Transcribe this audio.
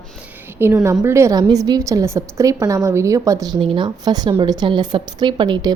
இன்னும் நம்மளுடைய ரமீஸ் வியூ சேனலை சப்ஸ்கிரைப் பண்ணாமல் வீடியோ பார்த்துட்டு இருந்தீங்கன்னா ஃபஸ்ட் நம்மளோட சேனலை சப்ஸ்கிரைப் பண்ணிவிட்டு